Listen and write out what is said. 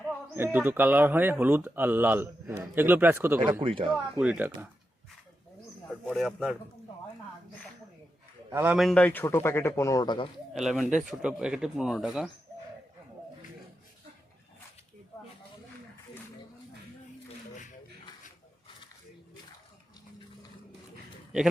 এর দুটো কালার হয়, হলুদ আর লাল। এগুলো প্রাইস কত করে? এটা 20 টাকা। 20 টাকা। তারপরে আপনার অ্যালামেন্ডাই ছোট প্যাকেটে 15 টাকা। অ্যালামেন্টের ছোটো প্যাকেটে 15 টাকা। এখানে।